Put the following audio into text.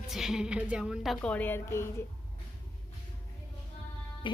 যেমনটা করে আর কি, এই যে।